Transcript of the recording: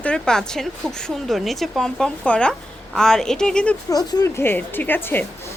পাচ্ছেন খুব সুন্দর, নিচে পম পম করা। আর এটা কিন্তু প্রচুর ঘের, ঠিক আছে?